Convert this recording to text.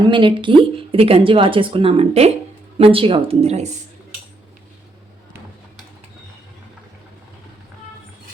1 మినిట్కి ఇది గంజి వాచేసుకున్నామంటే మంచిగా అవుతుంది రైస్.